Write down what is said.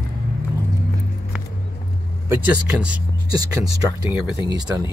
But just constructing everything he's done here.